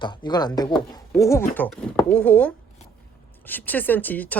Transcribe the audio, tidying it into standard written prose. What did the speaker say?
이건 안 되고 5호부터 5호 17cm.